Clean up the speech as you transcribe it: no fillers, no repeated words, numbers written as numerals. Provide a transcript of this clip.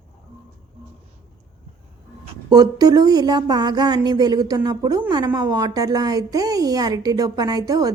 ఒత్తులు ఇలా బాగా అన్నీ వెలుగుతున్నప్పుడు మనం ఆ వాటర్లో అయితే ఈ అరటి డొప్పనైతే.